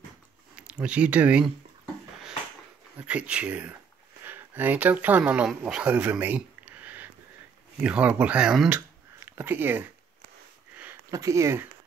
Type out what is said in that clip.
What are you doing? Look at you. Hey, don't climb on all over me, you horrible hound. Look at you. Look at you.